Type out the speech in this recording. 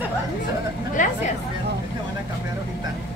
Gracias. Te van a cambiar ahorita.